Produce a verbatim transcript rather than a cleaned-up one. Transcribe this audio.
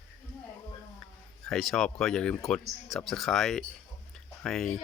ใครชอบก็อย่าลืมกด Subscribe ให้